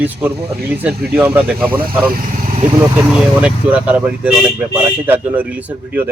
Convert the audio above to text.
Release করব। রিলিজের video আমরা দেখাবো না, কারণ এগুলোকে নিয়ে অনেক চোরা কারবারিদের অনেক ব্যাপার আছে, যার জন্য রিলিজের ভিডিও।